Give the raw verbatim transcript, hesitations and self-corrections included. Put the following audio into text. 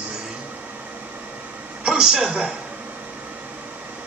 Who said that?